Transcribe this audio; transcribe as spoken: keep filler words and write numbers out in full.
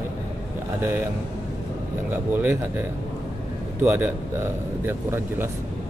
Ya, ada yang yang nggak boleh, ada yang itu ada uh, di aturan jelas.